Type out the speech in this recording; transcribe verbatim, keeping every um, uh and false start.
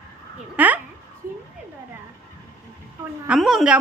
ஆ, அம்மு உங்க.